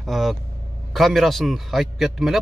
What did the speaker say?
Камерасын айтып кеттим эле.